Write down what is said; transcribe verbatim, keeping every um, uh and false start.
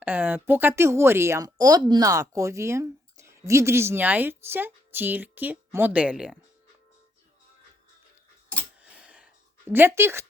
По категоріям однакові, відрізняються тільки моделі. Для тих,